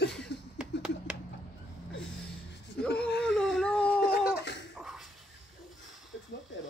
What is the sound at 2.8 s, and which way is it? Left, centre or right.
Whimper, centre.